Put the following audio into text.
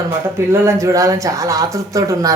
అనమాట. పిల్లలను చూడాలని చాలా ఆతృతతో ఉన్నారు.